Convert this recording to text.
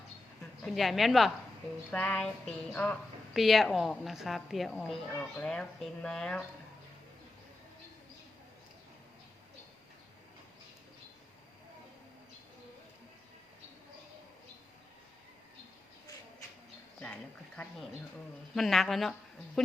คุณยายแม่นบ่ ปีไฟปีอ้อ เปียออกนะคะ เปียออก ปีออกแล้วเต็มแล้ว หลายแล้วก็คัดแห้งเออ มันหนักแล้วเนาะ